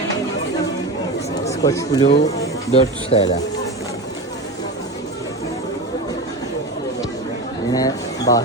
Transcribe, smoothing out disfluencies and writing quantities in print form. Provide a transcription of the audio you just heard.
Scotch Blue 400 TL. Yine.